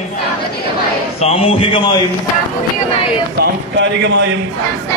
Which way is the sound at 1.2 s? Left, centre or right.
Centre.